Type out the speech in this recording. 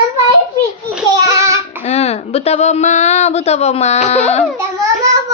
బుత్తబొమ్మ బుత్తబొమ్మ.